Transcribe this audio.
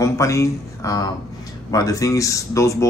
Company, but the thing is, those